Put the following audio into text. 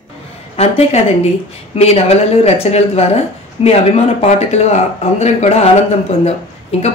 అంతేకాదండి, మీ నవలలు రచనల ద్వారా మీ అభిమాన పాఠకులు అందరం కూడా ఆనందం పొందాం. ఇంకా.